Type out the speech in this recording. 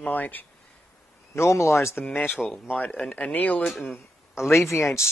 Might normalise the metal, might anneal it and alleviate